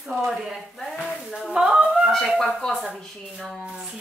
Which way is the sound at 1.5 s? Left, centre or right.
Centre.